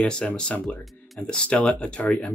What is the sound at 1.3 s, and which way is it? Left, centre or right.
Speech, centre.